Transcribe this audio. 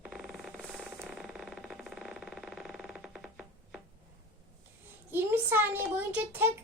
20 saniye boyunca tek